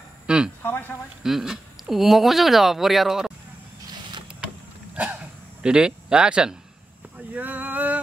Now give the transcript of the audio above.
साबाय साबाय। मगं जाबा बरिया र'। Ready action. आयै।